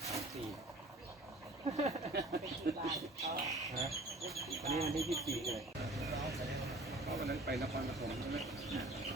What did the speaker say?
สี่ ฮะ วันนี้วันที่24เลย เพราะวันนั้นไปนครปฐมใช่ไหม?